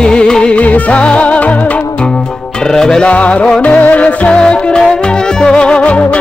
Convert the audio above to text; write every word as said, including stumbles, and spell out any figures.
Revelaron el secreto.